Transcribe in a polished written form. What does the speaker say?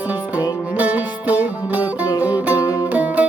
Susuz kalmış topraklarda.